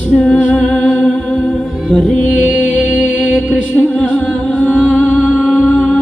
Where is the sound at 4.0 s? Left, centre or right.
Left.